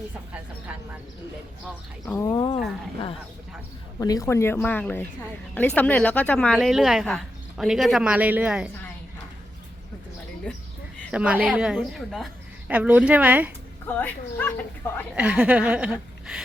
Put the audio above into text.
ที่สำคัญสำคัญมาดูแลหลวงพ่อค่ะ อ๋อ ใช่ ค่ะ มาอุปถัมภ์ วันนี้คนเยอะมากเลย ใช่ อันนี้สำเร็จแล้วก็จะมาเรื่อยๆค่ะ วันนี้ก็จะมาเรื่อย ใช่ค่ะคนจะมาเรื่อย ๆ จะมาเรื่อย ๆแอบลุ้นอยู่นะ ๆ แอบลุ้นใช่ไหม คอยคอย